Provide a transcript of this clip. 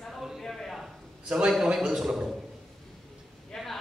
செவ்வாய்க்கிழமை பதில் சொல்லப்படும்.